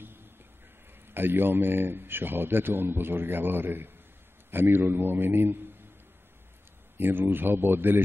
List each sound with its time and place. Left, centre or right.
1.0 s speech: right
7.0 s speech: right